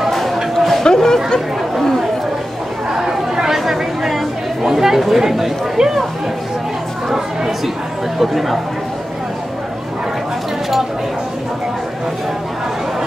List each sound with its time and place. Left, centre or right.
0.4 s a sound: centre
0.8 s chatter: centre
1.8 s chatter: centre
2.9 s chatter: centre
5.8 s speech: centre
7.1 s a sound: centre
8.2 s speech: centre